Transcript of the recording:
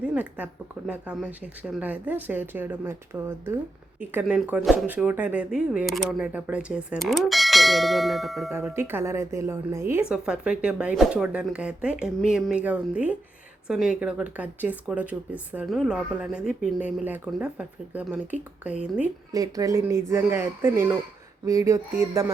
నాకు తప్పకుండా కామెంట్ సెక్షన్లో అయితే షేర్ చేయడం మర్చిపోవద్దు. ఇక్కడ నేను కొంచెం షూట్ అనేది వేడిగా ఉండేటప్పుడే చేశాను. సో వేడిగా ఉండేటప్పుడు కాబట్టి కలర్ అయితే ఇలా ఉన్నాయి. సో పర్ఫెక్ట్గా బయట చూడడానికి అయితే ఎమ్మీ ఎమ్మీగా ఉంది. సో నేను ఇక్కడ ఒకటి కట్ చేసి కూడా చూపిస్తాను. లోపల అనేది పిండి ఏమీ లేకుండా పర్ఫెక్ట్గా మనకి కుక్ అయ్యింది. లిటరల్లీ నిజంగా అయితే నేను వీడియో తీద్దాం.